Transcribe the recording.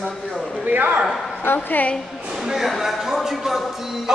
Here we are. Okay. Man, I told you about the.